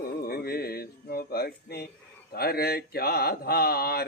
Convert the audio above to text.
വിഷ്ണു പത്നി കരയ്ക്കാധാര.